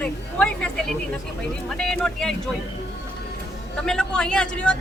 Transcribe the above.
કોઈ ફેસિલિટી નથી મળી. મને એનો ન્યાય જોઈએ. તમે લોકો અહીંયા જ રહ્યો.